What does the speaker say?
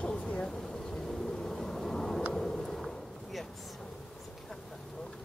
Here. Yes, it's a cat, that dog.